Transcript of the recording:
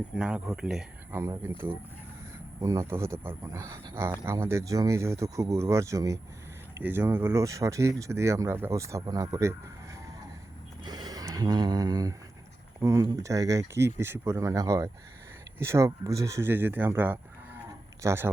না ঘটলে আমরা কিন্তু উন্নত হতে পারবো না। আর আমাদের জমি যেহেতু খুব উর্বর জমি, এই জমিগুলোর সঠিক যদি আমরা ব্যবস্থাপনা করে কোন জায়গায় কী বেশি পরিমাণে হয় এসব বুঝে সুঝে যদি আমরা চাষাবাদ।